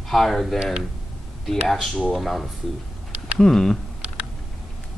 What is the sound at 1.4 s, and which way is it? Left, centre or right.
Speech, centre.